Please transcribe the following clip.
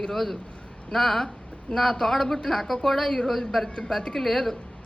ఈరోజు నా తోడబుట్టిన అక్క కూడా ఈరోజు బతికి లేదు.